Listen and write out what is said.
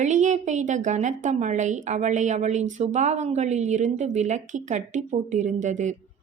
வெளியே பெய்த கனத்த மழை அவளை அவளின் சுபாவங்களில் இருந்து விலக்கிக் கட்டிப் போட்டிருந்தது.